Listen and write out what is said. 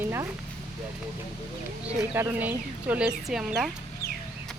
না, সেই কারণেই চলে এসেছি আমরা।